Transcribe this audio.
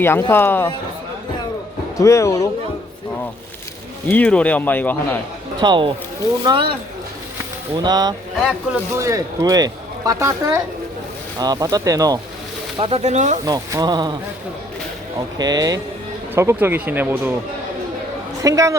양파 2 euro? 2유로래 엄마 이거 하나에. Ciao. Una. Una. Eccolo due. Due. Patate. 아, patate no. Patate no? No. 오케이. 적극적이시네 모두. 생강은.